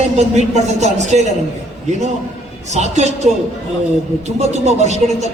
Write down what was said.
ಬಂದು ಮೀಟ್ ಮಾಡ್ತಾರೆ ಅಂತ ಅನಿಸ್ತೇ ಇಲ್ಲ ನಮಗೆ. ಏನೋ ಸಾಕಷ್ಟು ತುಂಬ ತುಂಬ ವರ್ಷಗಳಿಂದ.